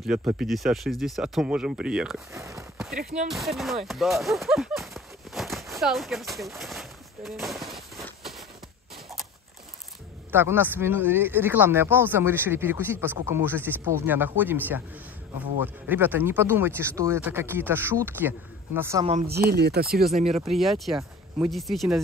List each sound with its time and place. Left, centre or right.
0.0 s speech: centre
2.3 s walk: centre
3.3 s speech: centre
6.6 s a sound: centre
10.3 s speech: centre
15.9 s speech: centre
19.2 s speech: right
20.2 s speech: right
20.4 s speech: centre